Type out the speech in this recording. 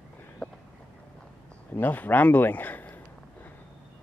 Enough rambling.